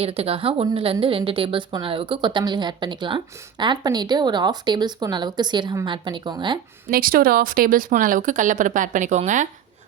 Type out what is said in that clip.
செய்கிறதுக்காக 1லேருந்து 2 table spoon அளவுக்கு கொத்தமல்லி ஆட் பண்ணிக்கலாம். ஆட் பண்ணிவிட்டு ஒரு 1/2 டேபிள் ஸ்பூன் அளவுக்கு சீரகம் ஆட் பண்ணிக்கோங்க. நெக்ஸ்ட் ஒரு 1/2 டேபிள் ஸ்பூன் அளவுக்கு கடலப்பருப்பு ஆட் பண்ணிக்கோங்க.